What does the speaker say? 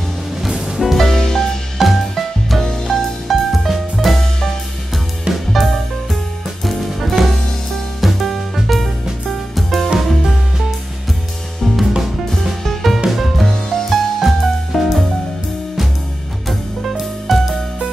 (no speech)